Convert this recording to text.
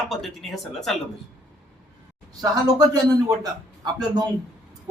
पद्धतीने हे सगळं चाललं पाहिजे. सहा लोकच यांना निवडणार आपल्या नोंद.